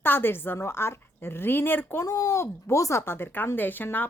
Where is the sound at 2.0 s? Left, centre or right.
Left.